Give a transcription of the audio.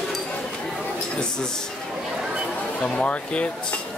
This is the market.